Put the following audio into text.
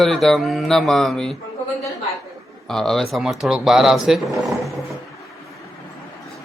નમામિ. હા, હવે સમર થોડોક બહાર આવશે.